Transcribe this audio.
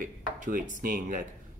to its name, like.